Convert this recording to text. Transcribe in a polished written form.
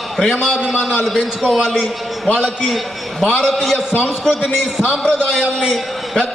ప్రేమాభిమానాలు పెంచుకోవాలి. వాళ్ళకి భారతీయ సంస్కృతిని, సాంప్రదాయాల్ని.